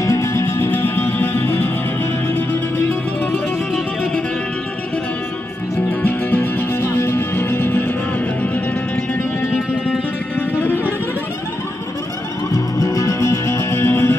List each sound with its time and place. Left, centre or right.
0.0 s music: left
0.7 s music: left
5.8 s music: left
10.3 s music: left
12.5 s music: left